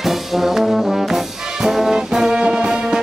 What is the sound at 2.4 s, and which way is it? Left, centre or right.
Music, right.